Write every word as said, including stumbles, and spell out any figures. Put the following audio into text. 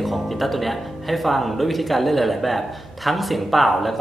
ของกีตาร์ตัวนี้ให้ฟังด้วยวิธีการเล่นหลาย ๆ แบบ ทั้งเสียงเปล่าและก็